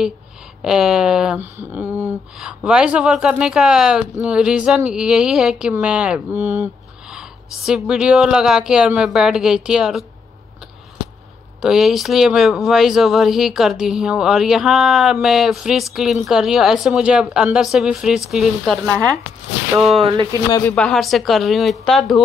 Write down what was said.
Voice over करने का reason यही है कि मैं सिर्फ वीडियो लगा के और मैं बैठ गई थी, और तो ये इसलिए मैं वॉइस ओवर ही कर दी हूँ। और यहाँ मैं फ्रिज क्लीन कर रही हूँ। ऐसे मुझे अब अंदर से भी फ्रिज क्लीन करना है तो, लेकिन मैं अभी बाहर से कर रही हूँ। इतना धूप।